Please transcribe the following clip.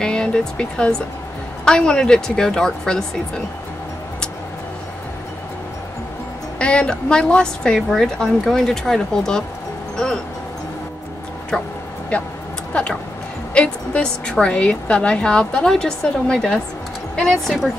And it's because I wanted it to go dark for the season. And my last favorite, I'm going to try to hold up. Drop. Yep, that drop. It's this tray that I have that I just set on my desk, and it's super